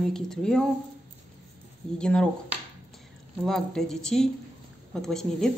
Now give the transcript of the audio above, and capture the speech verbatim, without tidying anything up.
Make It Real. Единорог. Лак для детей от восьми лет.